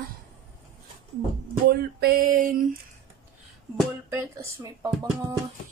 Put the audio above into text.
Ballpen. Ballpen, tapos may pabango.